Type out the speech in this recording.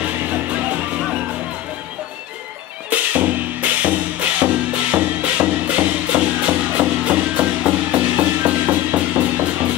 (no speech)